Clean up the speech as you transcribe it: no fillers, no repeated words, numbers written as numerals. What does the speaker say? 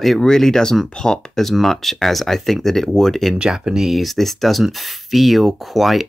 It really doesn't pop as much as I think that it would in Japanese. This doesn't feel quite